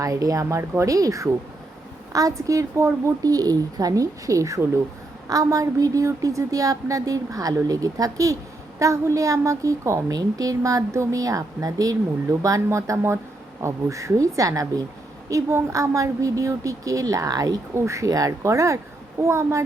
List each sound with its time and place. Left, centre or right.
0.0 s a woman's voice: right
12.6 s a woman's voice: right
15.7 s a woman's voice: right
17.7 s a woman's voice: right